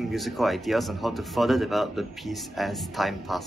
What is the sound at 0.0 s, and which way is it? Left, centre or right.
Speech, centre.